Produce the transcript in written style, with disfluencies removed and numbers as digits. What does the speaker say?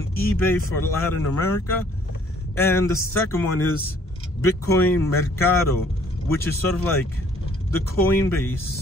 eBay for Latin America. And the second one is Bitcoin Mercado, which is sort of like the Coinbase.